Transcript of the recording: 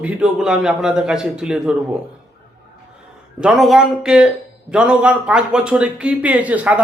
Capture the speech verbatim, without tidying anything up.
ভিডিওগুলো আমি আপনাদের কাছে তুলে ধরব। জনগণকে, জনগণ পাঁচ বছরে কি পেয়েছে সাধারণ।